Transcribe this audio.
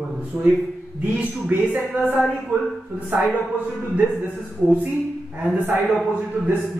So if these two base angles are equal, so the side opposite to this, this is OC, and the side opposite to this,